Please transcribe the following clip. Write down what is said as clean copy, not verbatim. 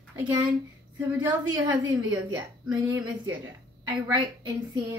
Again, so for those of you who haven't seen videos yet, my name is Deirdra. I write and sing.